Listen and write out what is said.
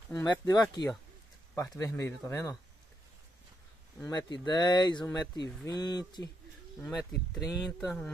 1 metro deu aqui, ó. Parte vermelha, tá vendo? 1,10 m, 1,20 m, 1,30 m,